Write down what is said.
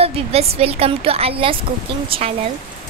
Viewers, welcome to Allah's cooking channel.